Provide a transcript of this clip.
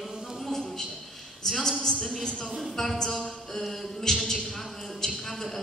No umówmy się. W związku z tym jest to bardzo, myślę, ciekawy